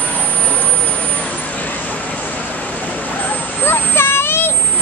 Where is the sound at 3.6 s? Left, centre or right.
Left.